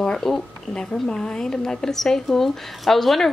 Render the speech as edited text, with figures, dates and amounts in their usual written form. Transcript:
Oh, never mind. I'm not gonna say who. I was wondering.